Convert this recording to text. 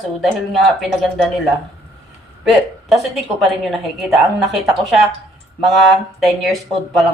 So, dahil nga pinaganda nila. Pero, tas hindi ko pa rin yun nakikita. Ang nakita ko siya, mga 10 years old pa lang.